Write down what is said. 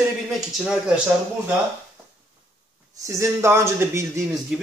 Gösterebilmek için arkadaşlar burada sizin daha önce de bildiğiniz gibi.